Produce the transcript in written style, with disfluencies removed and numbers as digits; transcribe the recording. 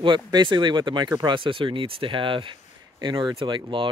Basically what the microprocessor needs to have in order to like log.